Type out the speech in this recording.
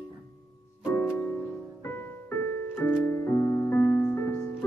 (no speech)